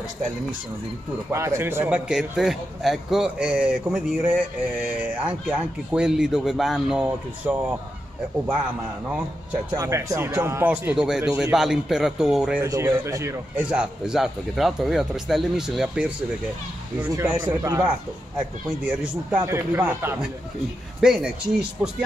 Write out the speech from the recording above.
Stelle Michelin addirittura qua, tre bacchette, ecco, come dire, anche quelli dove vanno, che so, Obama, no? Cioè, c'è un posto dove va l'imperatore, dove, esatto, che tra l'altro aveva 3 stelle Michelin, le ha perse perché risulta essere privato, ecco, quindi è risultato privato. Bene, ci spostiamo.